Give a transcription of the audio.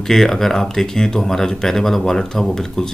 कि अगर आप देखें तो हमारा जो पहले वाला वॉलेट था वो बिल्कुल।